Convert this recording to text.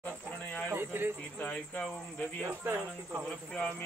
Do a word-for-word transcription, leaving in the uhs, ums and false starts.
प्रणयाय सीतायिका ओम दधि स्नानं समर्पयामि।